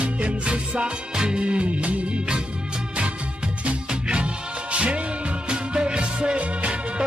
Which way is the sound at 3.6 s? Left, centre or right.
Right.